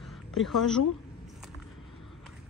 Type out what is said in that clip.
Прихожу.